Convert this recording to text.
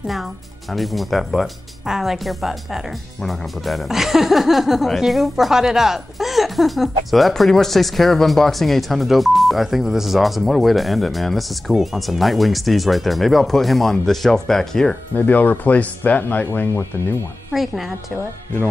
No. Not even with that butt? I like your butt better. We're not gonna put that in there. Right? You brought it up. So that pretty much takes care of unboxing a ton of dope. I think that this is awesome. What a way to end it, man. This is cool. On some Nightwing Steez right there. Maybe I'll put him on the shelf back here. Maybe I'll replace that Nightwing with the new one. Or you can add to it. You don't